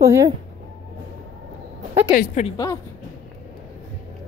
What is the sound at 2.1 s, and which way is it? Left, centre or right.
Speech, left.